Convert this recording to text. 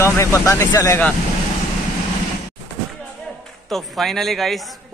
कम है पता नहीं चलेगा। तो फाइनली गाइस।